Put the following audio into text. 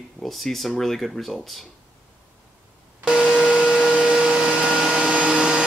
We'll see some really good results.